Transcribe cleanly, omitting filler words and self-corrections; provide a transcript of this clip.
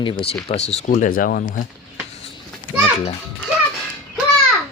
પછી પાછું સ્કૂલે જવાનું છે એટલે.